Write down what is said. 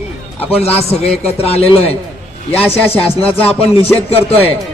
आपण आज सगळे एकत्र आलेलो आहे. या अशा शासनाचा आपण निषेध करतोय.